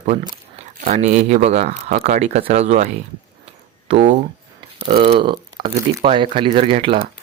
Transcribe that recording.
पण आणि हे बघा, हा काडी कचरा जो आहे तो अगदी पायाखाली जर घेतला.